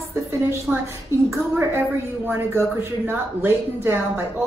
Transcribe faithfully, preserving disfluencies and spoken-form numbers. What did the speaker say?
The finish line. You can go wherever you want to go because you're not laden down by all